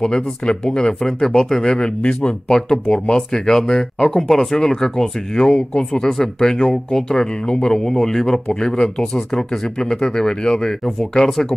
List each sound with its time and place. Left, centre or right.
0.0 s speech: left
5.4 s speech: left
6.0 s speech: centre